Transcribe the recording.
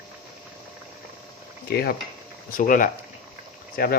โอเคครับ สุกแล้วล่ะ แซ่บแล้ว